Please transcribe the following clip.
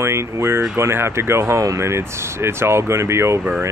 We're going to have to go home, and it's all going to be over.